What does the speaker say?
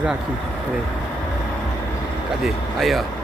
Aqui, peraí. Cadê? Aí, ó.